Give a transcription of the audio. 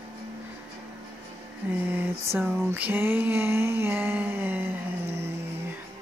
It's okay.